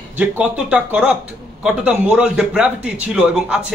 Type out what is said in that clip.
যে কতটা করাপ্ট, কতটা মোরাল ডিপ্রাভিটি ছিল এবং আছে।